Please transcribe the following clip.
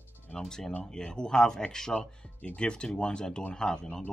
You know what I'm saying? No? Yeah, who have extra, you give to the ones that don't have, you know.